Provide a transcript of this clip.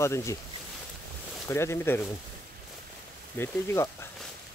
하든지 그래야 됩니다, 여러분. 멧돼지가.